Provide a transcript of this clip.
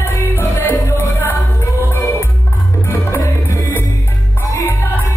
Digo que llorando, baby.